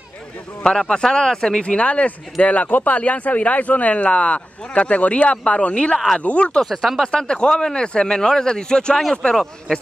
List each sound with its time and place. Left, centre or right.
0.7 s a man's voice: left
6.5 s speech: centre
7.0 s a man's voice: left